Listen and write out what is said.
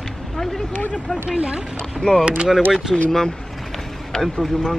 Are we gonna go to the park right now? No, we're gonna wait till your mom. Until your mom.